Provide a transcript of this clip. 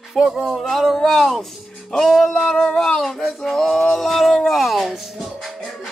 Fuck a lot of rounds. Whole lot of rounds. That's a whole lot of rounds.